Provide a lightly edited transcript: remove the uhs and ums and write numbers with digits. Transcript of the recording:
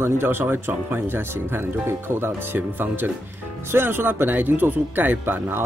你只要稍微转换一下形态呢，你就可以扣到前方这里。虽然说它本来已经做出盖板了。